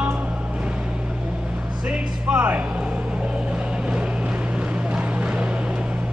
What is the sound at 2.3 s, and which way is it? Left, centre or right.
Speech, right.